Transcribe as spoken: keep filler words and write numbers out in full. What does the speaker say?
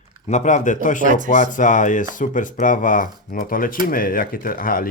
Naprawdę, to się Opłaca się. Opłaca, jest super sprawa. No to lecimy. Jakie te. Aha,